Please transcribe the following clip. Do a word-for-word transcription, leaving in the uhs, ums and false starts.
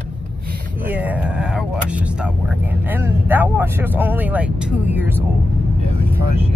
Yeah, our washer stopped working. And that washer's only like two years old. Yeah, we probably should.